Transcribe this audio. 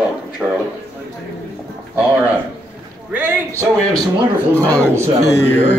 Welcome, Charlie. All right. Ready? So we have some wonderful medals out here.